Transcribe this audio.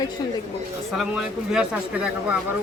Collection দেখবো। আসসালামু আলাইকুম ভিউয়ার্স, আজকে দেখাবো আবারও।